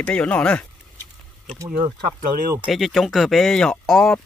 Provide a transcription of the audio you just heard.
Bây giờ nó nữa. Bây giờ sắp lời liu. Bây giờ chống cờ bây giờ.